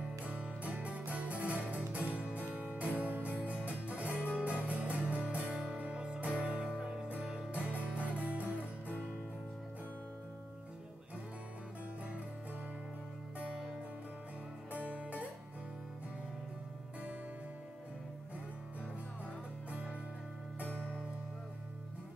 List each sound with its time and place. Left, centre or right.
0.2 s music: right
7.7 s music: right
13.4 s music: right
14.7 s music: right
20.5 s music: right